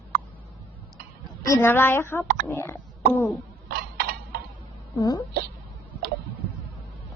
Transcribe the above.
กลิ่นอะไรครับ เนี่ย อืม